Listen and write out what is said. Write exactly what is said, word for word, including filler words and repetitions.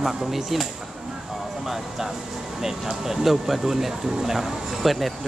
มัครตรงนี้ที่ไหนครับ อ๋อสมัครจากเน็ตครับ เปิด ดูเปิดดูเน็ตดูครับ เปิดเน็ต